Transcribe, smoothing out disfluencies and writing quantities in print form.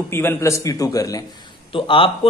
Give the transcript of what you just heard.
P1 plus P2 कर लें। तो आपको।